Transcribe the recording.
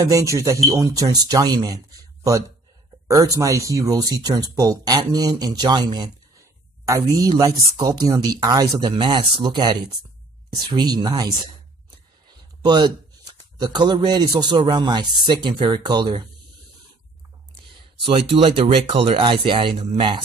Adventures that he only turns Giant Man, but Earth's Mighty Heroes he turns both Ant-Man and Giant Man. I really like the sculpting on the eyes of the mask. Look at it. It's really nice. But the color red is also around my second favorite color. So I do like the red color eyes they add in the mask.